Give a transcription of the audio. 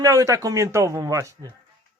Miały taką miętową właśnie.